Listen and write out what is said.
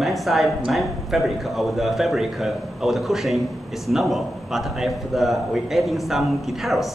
Main side, main fabric of the cushion is normal, but if we adding some details.